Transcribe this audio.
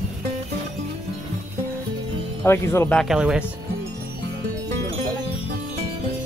I like these little back alleyways.